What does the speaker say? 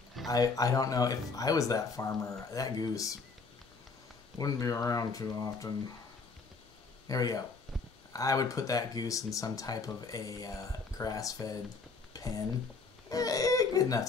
I don't know if I was that farmer, that goose wouldn't be around too often. There we go. I would put that goose in some type of a grass-fed pen. Good enough.